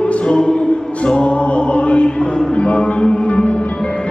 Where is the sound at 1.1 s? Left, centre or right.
Left.